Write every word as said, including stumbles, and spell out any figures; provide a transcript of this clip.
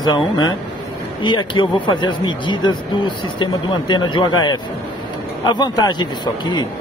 Né? E aqui eu vou fazer as medidas do sistema de uma antena de U H F. A vantagem disso aqui